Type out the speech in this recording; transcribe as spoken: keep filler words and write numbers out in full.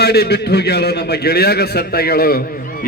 ಮಾಡಿ ಬಿಟ್ಟು ಹೋಗ್ಯಾಳು, ನಮ್ಮ ಗೆಳೆಯಾಗ ಸಟ್ಟಾಗ್ಯಾಳು.